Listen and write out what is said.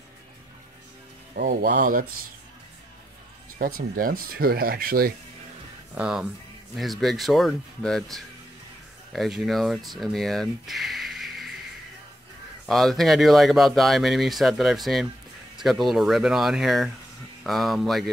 Oh wow, it's got some dents to it actually. His big sword that, as you know, it's in the end. The thing I do like about the iMiniMe set that I've seen, it's got the little ribbon on here, like